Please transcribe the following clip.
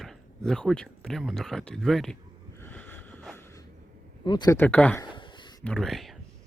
Заходь прямо до хати двері. Ну, це така Норвегія.